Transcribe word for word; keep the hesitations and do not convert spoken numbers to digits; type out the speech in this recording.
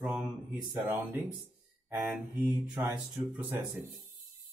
From his surroundings and he tries to process it.